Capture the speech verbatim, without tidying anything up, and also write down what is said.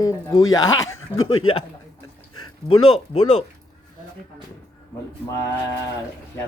Guya. Guya. Bulo, bulo. Ma, ma